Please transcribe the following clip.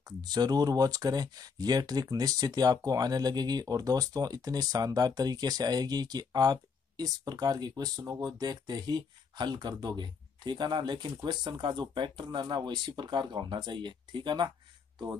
जरूर वॉच करें। यह ट्रिक निश्चित ही आपको आने लगेगी और दोस्तों इतनी शानदार तरीके से आएगी कि आप इस प्रकार के क्वेश्चनों को देखते ही हल कर दोगे, ठीक है ना। लेकिन क्वेश्चन का जो पैटर्न है ना वो इसी प्रकार का होना चाहिए, ठीक है ना। तो।